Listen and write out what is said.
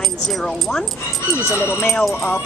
901. He's a little male.